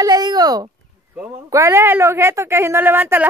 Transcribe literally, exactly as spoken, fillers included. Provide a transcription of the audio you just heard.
Le digo. ¿Cómo? ¿Cuál es el objeto que si no levanta la